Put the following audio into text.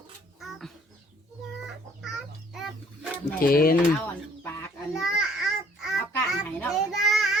เจน เอาอันปากอัน เอาก้างให้เนาะ.